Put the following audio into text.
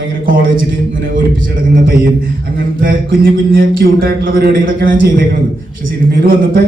ഭയങ്കര കോളേജിൽ ഇങ്ങനെ ഒലിപ്പിച്ച് കിടക്കുന്ന പയ്യൻ, അങ്ങനത്തെ കുഞ്ഞു കുഞ്ഞ് ക്യൂട്ടായിട്ടുള്ള പരിപാടികളൊക്കെ ഞാൻ ചെയ്തേക്കുന്നത്. പക്ഷെ സിനിമയിൽ വന്നപ്പോൾ